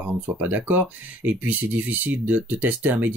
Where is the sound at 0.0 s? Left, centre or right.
Right.